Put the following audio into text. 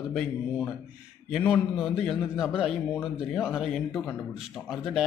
By 3. N1 வந்து 740, ஐ 3ன்னு தெரியும். அதனால் N2 கண்டுபிடிச்சிட்டோம். அடுத்து.